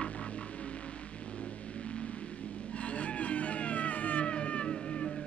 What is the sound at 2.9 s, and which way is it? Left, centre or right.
Music, left.